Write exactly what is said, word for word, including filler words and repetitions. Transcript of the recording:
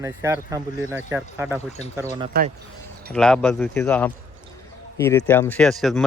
અને ચાર થાંભલીના ચાર ખાડા હોચન કરવાના થાય. એટલે આ બાજુથી તો આમ એ રીતે આમ શેષ શેષ.